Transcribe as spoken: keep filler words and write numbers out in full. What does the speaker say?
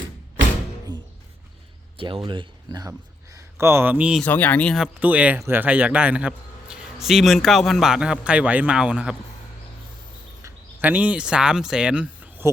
นี่ แจ๋วเลยนะครับ ก็มีสองอย่างนี้ครับ ตู้แอร์เผื่อใครอยากได้นะครับ สี่หมื่นเก้าพัน บาทนะครับ ใครไหวมาเอานะครับ คันนี้สามแสนหก